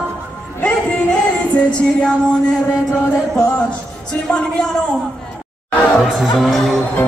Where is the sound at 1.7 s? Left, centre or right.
Centre.